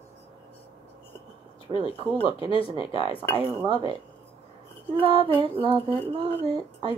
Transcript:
It's really cool looking, isn't it, guys? I love it. Love it, love it, love it. I